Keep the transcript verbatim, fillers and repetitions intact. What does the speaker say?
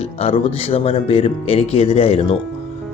അറുപത് ശതമാനം പേരും എനിക്കെതിരായിരുന്നു.